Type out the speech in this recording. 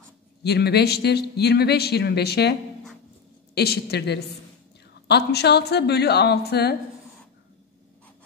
25'tir. 25 25'e eşittir deriz. 66 bölü 6.